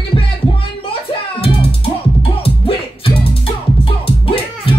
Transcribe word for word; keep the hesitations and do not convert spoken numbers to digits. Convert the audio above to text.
Bring it back one more time. Walk, walk, walk with it. Stomp, stomp, stomp with it.